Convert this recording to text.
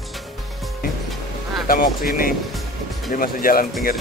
Kita mau ke sini. Ini masih jalan pinggir.